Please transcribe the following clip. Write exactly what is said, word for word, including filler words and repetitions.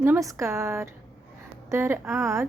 नमस्कार. तर आज.